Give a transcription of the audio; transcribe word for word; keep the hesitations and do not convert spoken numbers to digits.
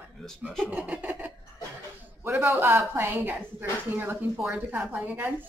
It was special. What about uh, playing against? Is there a team you're looking forward to kind of playing against?